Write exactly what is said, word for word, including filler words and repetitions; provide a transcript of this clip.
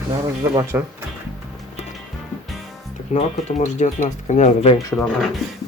Zaraz zobaczę. Tak na oko to może dziewiętnastka, nie, większy, dobra.